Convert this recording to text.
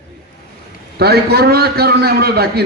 তাই করোনার কারণে আমরা ডাকি।